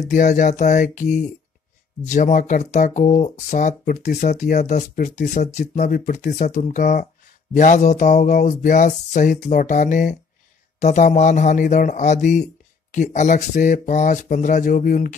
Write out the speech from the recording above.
दिया जाता है कि जमाकर्ता को 7% या 10% जितना भी प्रतिशत उनका ब्याज होता होगा उस ब्याज सहित लौटाने तथा मानहानि दंड आदि की अलग से 5, 15 जो भी उनकी।